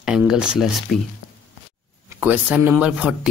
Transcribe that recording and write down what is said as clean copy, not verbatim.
Angle slash P. Question number 40.